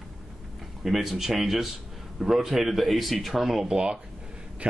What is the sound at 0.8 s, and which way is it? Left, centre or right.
Speech, centre.